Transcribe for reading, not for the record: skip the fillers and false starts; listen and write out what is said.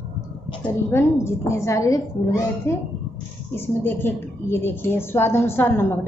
करीबन जितने सारे फूल गए थे। इसमें देखिए, ये देखिए स्वाद अनुसार नमक।